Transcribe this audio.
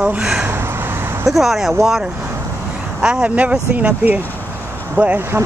Look at all that water. I have never seen up here, but I'm